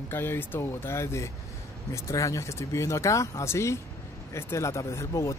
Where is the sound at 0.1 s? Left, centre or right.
Left.